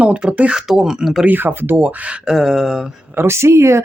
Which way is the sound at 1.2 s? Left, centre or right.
Right.